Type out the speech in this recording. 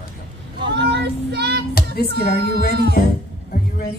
Biscuit, are you ready yet? Are you ready?